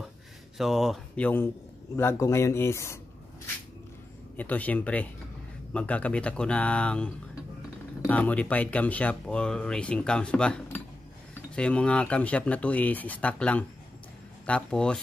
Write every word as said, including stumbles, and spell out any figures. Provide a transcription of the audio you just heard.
So yung vlog ko ngayon is ito, syempre magkakabit ako ng uh, modified camshaft or racing cams ba. So yung mga camshaft na to is stock lang. Tapos